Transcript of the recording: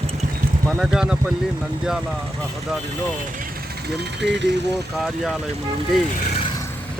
బనగానపల్లి నంద్యాల రహదారిలో ఎంపీడీఓ కార్యాలయం నుండి.